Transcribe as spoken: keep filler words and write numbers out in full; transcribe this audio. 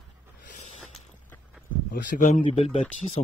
C'est quand même des belles bâtisses.